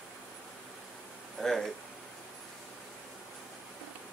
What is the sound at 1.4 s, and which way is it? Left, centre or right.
Speech, centre.